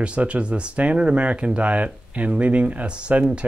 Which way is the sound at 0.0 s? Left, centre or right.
Right.